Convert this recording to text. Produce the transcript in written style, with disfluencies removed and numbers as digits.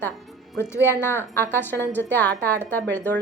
ಪೃಥ್ವಿ ಅಣ್ಣ ಆಕಾಶ್ ಅಣ್ಣನ ಜೊತೆ ಆಟ ಆಡ್ತಾ ಬೆಳೆದೋಳು.